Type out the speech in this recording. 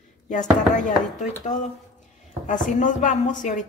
Ya está rayadito y todo. Así nos vamos y ahorita.